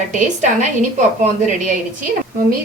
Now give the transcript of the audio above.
டேஸ்டான இனிப்பு அப்பம் வந்து ரெடி ஆயிடுச்சு. நம்ம.